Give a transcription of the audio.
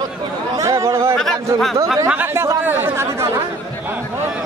হ্যাঁ বড় ভাই, দাম তো।